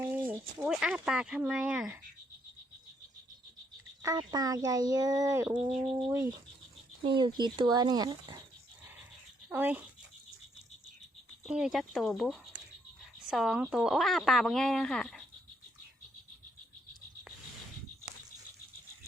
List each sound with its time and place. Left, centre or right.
0.0 s speech: centre
4.0 s speech: centre
5.7 s speech: right
6.0 s speech: centre
7.0 s speech: centre
9.5 s speech: centre
11.4 s speech: centre